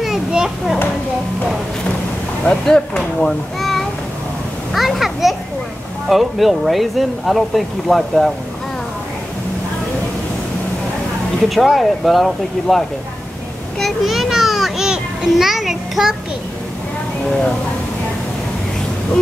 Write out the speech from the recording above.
A different one this time. A different one. I have this one. Oatmeal raisin? I don't think you'd like that one. Oh. You can try it, but I don't think you'd like it. Because then I'll eat another cookie. Yeah.